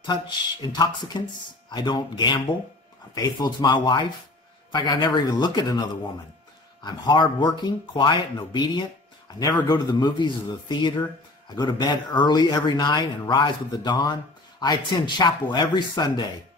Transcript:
touch intoxicants. I don't gamble. I'm faithful to my wife. In fact, I never even look at another woman. I'm hardworking, quiet, and obedient. I never go to the movies or the theater. I go to bed early every night and rise with the dawn. I attend chapel every Sunday.